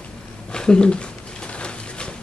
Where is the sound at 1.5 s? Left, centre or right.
Left.